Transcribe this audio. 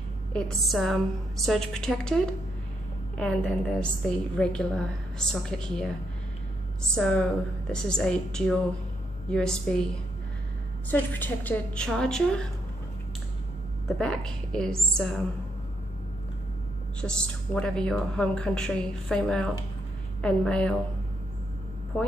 It's surge protected, and then there's the regular socket here. So this is a dual USB surge protected charger. The back is just whatever your home country, female and male.